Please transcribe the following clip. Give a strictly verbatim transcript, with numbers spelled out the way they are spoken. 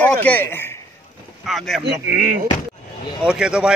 Okay आ गए हम लोग। ओके तो भाई।